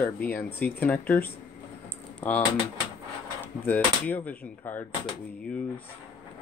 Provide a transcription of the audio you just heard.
Are BNC connectors. The GeoVision cards that we use